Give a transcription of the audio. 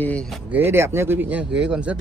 Ghế đẹp nhé quý vị nhé, ghế còn rất.